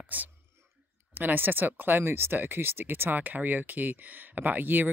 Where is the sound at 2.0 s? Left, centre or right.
Right.